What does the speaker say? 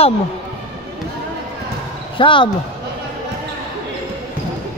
Sham.